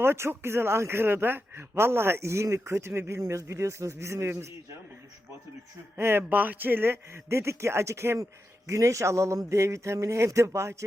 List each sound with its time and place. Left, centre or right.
0.0 s speech: right
6.0 s speech: right